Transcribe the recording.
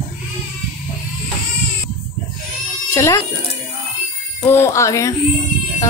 चला वो आ गए हैं।